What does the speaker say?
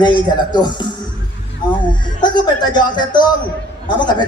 ไงแต่ละตัว เอา มันคือเป็นตะยองแต่ตุ้ง เอามันก็เป็น